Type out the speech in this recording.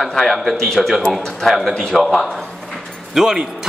看太阳跟地球，就从太阳跟地球画。如果你。